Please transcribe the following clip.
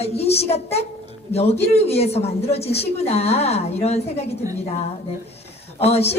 이 시가 딱 여기를 위해서 만들어진 시구나 이런 생각이 듭니다. 네. 시.